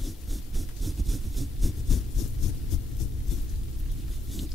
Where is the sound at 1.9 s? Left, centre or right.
Left.